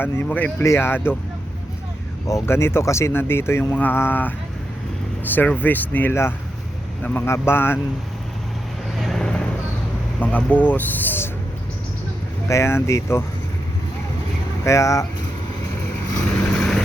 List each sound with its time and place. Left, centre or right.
0.0 s speech: left
0.6 s speech: left
2.5 s speech: left
7.3 s speech: left
9.0 s vehicle: centre
9.2 s a sound: centre
10.2 s speech: left
12.5 s speech: left
14.6 s speech: left
16.4 s vehicle: centre